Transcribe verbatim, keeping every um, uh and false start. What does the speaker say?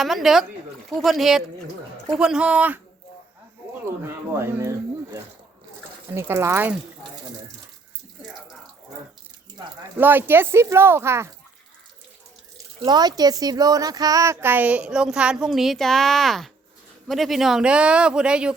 มันเด็กผู้เพิ่นเฮ็ด ผู้เพิ่นห่อ อันนี้ก็หลาย ร้อยเจ็ดสิบโลค่ะ ร้อยเจ็ดสิบโลนะคะ ไก่ลงทานพรุ่งนี้จ้า ไม่ได้พี่น้องเด้อผู้ใดอยู่